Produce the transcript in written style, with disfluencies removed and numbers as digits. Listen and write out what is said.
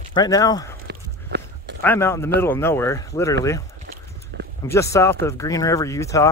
Right now, I'm out in the middle of nowhere, literally. I'm just south of Green River, Utah.